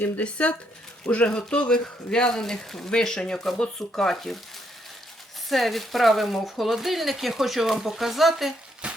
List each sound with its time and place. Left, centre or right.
0.2 s speech: left; by 4.4 s centre
5.5 s speech: centre
8.8 s a sound: right